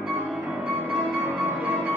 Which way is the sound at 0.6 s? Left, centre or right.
Right.